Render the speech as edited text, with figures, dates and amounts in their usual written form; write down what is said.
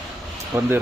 வந்து.